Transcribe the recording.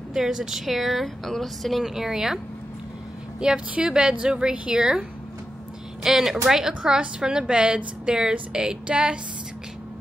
There's a chair, a little sitting area. You have two beds over here, and right across from the beds, there's a desk.